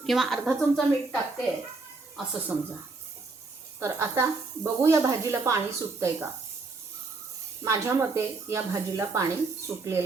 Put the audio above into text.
किंवा अर्धा चमचा मीठ टाकते असं समजा. तर आता बघूया भाजीला पाणी सुटतंय का. माझ्या मते या भाजीला पाणी सुटलेलं.